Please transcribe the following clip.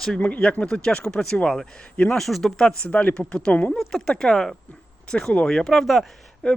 Як ми тут тяжко працювали. І нащо ж топтатися далі по тому? Ну, та така психологія. Правда,